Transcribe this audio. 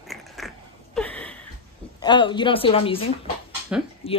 Oh, you don't see what I'm using? Hmm? You